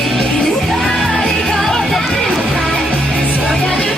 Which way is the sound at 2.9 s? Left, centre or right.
Left.